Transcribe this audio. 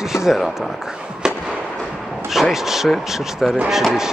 30-0, tak. 6-3, 3-4, 30.